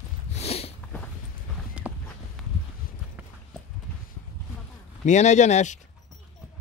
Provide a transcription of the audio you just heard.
Milyen egyenest?